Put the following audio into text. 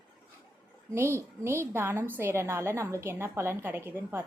நெய் தானம் செய்கிறனால நம்மளுக்கு என்ன பலன் கிடைக்குதுன்னு.